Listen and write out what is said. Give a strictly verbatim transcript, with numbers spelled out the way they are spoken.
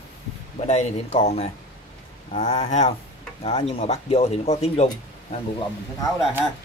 Bên đây thì nó còn nè, đó, thấy không? Đó, nhưng mà bắt vô thì nó có tiếng rung nên buộc lòng mình phải tháo ra ha.